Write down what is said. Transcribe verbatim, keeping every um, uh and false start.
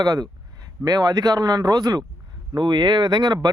కాదు. మేము అధికారంలో ఉన్న రోజులు నువ్వు ఏ విధంగా.